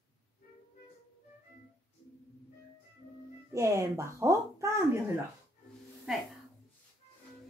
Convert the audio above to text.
Bien, bajo, cambio de lado. Venga.